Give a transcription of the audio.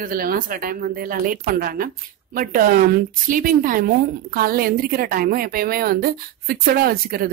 இதுலலாம் சில டைம் வந்து எல்லாம் லேட் பண்ணுறாங்க. பட் ஸ்லீப்பிங் டைமும் காலைல எந்திரிக்கிற டைமும் எப்பயுமே வந்து ஃபிக்ஸடாக வச்சுக்கிறது.